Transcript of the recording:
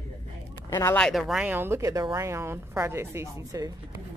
And I like the round. Look at the round Project 62.